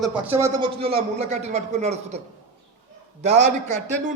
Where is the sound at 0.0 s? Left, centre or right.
Centre.